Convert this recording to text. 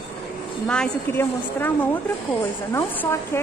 Mas eu queria mostrar uma outra coisa, não só aquela.